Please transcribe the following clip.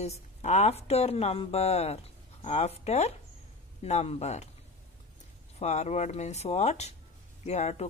After number. After number. Forward means what? You have to